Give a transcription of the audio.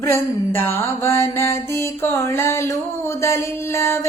ಬೃಂದಾವನದಿ ಕೊಳಲೂದಲಿಲ್ಲವೇ.